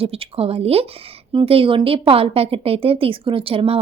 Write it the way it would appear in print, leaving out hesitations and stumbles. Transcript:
చేయించుకోవాలి. ఇంకా ఇదిగోండి పాల ప్యాకెట్ అయితే తీసుకుని వచ్చారు మా.